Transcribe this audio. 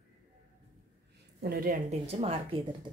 അങ്ങനെ ഒരു 2 inch mark ചെയ്തെടുത്തിട്ടുണ്ട്.